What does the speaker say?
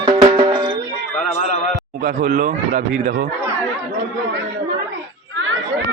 নৌকা খুললো, পুরা ভিড় দেখো।